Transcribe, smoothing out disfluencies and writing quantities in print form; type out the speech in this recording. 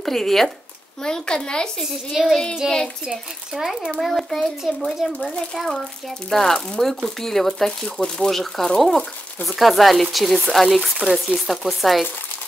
Привет! Мы на канале Счастливые дети. Сегодня мы вот эти будем божьи коровки. Да, мы купили вот таких вот божьих коровок. Заказали через Алиэкспресс, есть такой сайт.